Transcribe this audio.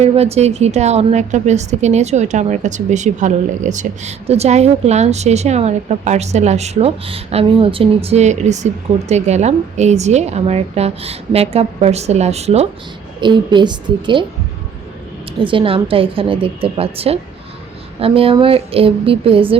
বার যে ঘিটা অন্য একটা পেজ থেকে নিয়েছি ওইটা আমার কাছে বেশি ভালো লেগেছে। তো যাই হোক, লাঞ্চ শেষে আমার একটা পার্সেল আসলো, আমি হচ্ছে নিচে রিসিভ করতে গেলাম। এই যে আমার একটা মেকআপ পার্সেল আসলো এই পেজ থেকে, এই যে নামটা এখানে দেখতে পাচ্ছেন। আমি আমার এফবি পেজে